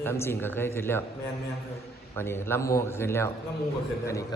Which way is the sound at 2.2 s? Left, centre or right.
Centre.